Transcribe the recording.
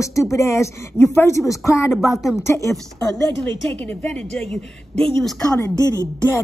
Stupid ass. You first you was crying about them if allegedly taking advantage of you. Then you was calling Diddy daddy.